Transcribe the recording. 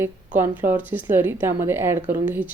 कॉर्नफ्लॉवरची slurry त्यामध्ये add करून घ्यायची.